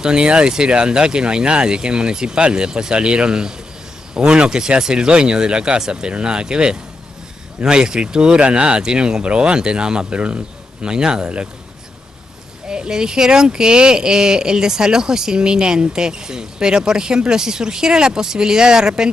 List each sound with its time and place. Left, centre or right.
0.0 s speech: centre
12.6 s speech: centre